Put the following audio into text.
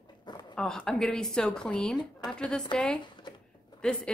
Oh, I'm gonna be so clean after this day. This